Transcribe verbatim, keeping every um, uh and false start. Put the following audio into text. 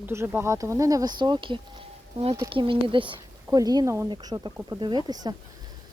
Дуже багато. Вони невисокі, вони такі мені десь коліна, он, якщо тако подивитися.